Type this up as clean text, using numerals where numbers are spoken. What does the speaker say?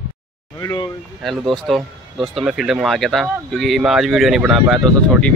Hello दोस्तों मैं field में आ गया था क्योंकि मैं आज वीडियो नहीं बना पाया दोस्तों, छोटी।